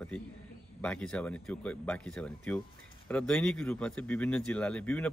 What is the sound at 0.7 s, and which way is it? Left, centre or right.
Speech, centre.